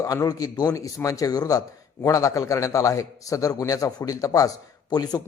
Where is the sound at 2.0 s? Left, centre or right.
Left.